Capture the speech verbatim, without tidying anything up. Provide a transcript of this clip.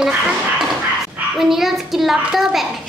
นะคะ วันนี้เราจะกินล็อบสเตอร์แบบ